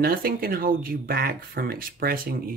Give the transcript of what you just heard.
Nothing can hold you back from expressing